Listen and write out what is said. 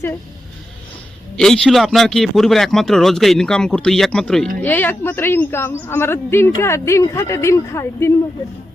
এই ছিল আপনার কি পরিবারের একমাত্র রোজগার, ইনকাম করতো এই একমাত্র? এই একমাত্র ইনকাম। আমরা দিন খাই, দিন খাটে দিন খাই, দিন মজুর।